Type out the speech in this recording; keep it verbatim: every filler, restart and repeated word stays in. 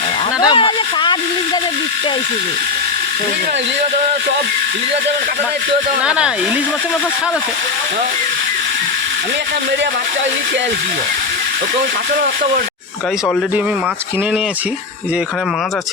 না, কাঠ ইলিশ গাছের বিকতে আইছে যে। ইলিশ মাছ সব ইলিশ মাছ যেমন কাটা নাই তো তেমন। না না, ইলিশ মাছের মতো স্বাদ আছে। হ্যাঁ। আমি একটা মেরিয়া বাচ্চা ইলিশ খেয়ে ও কোন শাসন রক্ত। গাইস, অলরেডি আমি মাছ কিনে নিয়েছি, যে এখানে মাছ আছে।